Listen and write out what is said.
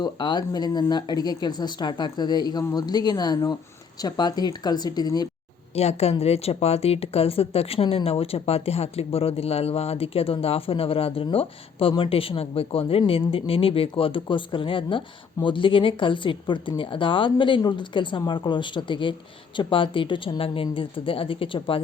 ಆದಮೇಲೆ ನನ್ನ ಅಡುಗೆ ಕೆಲಸ ಸ್ಟಾರ್ಟ್ ಆಗ್ತದೆ. ಈಗ ಮೊದಲಿಗೆ ನಾನು ಚಪಾತಿ ಹಿಟ್ಟು ಕಲಸಿಟ್ಟಿದ್ದೀನಿ. ಯಾಕಂದರೆ ಚಪಾತಿ ಹಿಟ್ಟು ಕಲಸಿದ ತಕ್ಷಣವೇ ನಾವು ಚಪಾತಿ ಹಾಕ್ಲಿಕ್ಕೆ ಬರೋದಿಲ್ಲ ಅಲ್ವಾ? ಅದಕ್ಕೆ ಅದೊಂದು half an hour ಆದ್ರೂ ಪರ್ಮೆಂಟೇಷನ್ ಆಗಬೇಕು, ಅಂದರೆ ನೆನಿಬೇಕು. ಅದಕ್ಕೋಸ್ಕರನೇ ಅದನ್ನ ಮೊದಲಿಗೆ ಕಲಸಿ ಇಟ್ಬಿಡ್ತೀನಿ. ಅದಾದಮೇಲೆ ಇನ್ನು ಉಳ್ದಿದ್ದ ಕೆಲಸ ಮಾಡ್ಕೊಳ್ಳೋ ಅಷ್ಟೊತ್ತಿಗೆ ಚಪಾತಿ ಹಿಟ್ಟು ಚೆನ್ನಾಗಿ ನೆಂದಿರ್ತದೆ. ಅದಕ್ಕೆ ಚಪಾತಿ.